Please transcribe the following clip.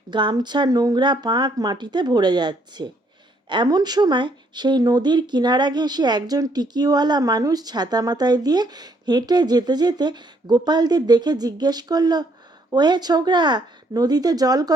গামছা নোংরা পাঁক মাটিতে ভরে যাচ্ছে। এমন সময় সেই নদীর কিনারা ঘেঁষে একজন টিকিওয়ালা মানুষ ছাতা মাথায় দিয়ে হেঁটে যেতে যেতে গোপালদের দেখে জিজ্ঞেস করলো, ওহে ছোকরা, নদীতে জল।